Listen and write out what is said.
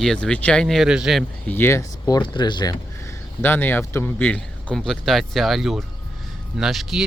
Є звичайний режим, є спорт режим. Даний автомобіль, комплектація Allure на шкірі.